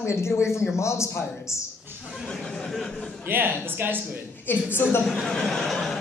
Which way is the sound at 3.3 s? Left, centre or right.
Right.